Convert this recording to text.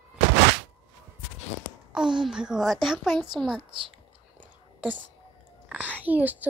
Oh my god, that brings so much. This I used to.